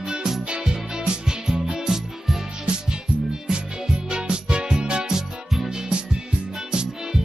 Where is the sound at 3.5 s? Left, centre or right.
Centre.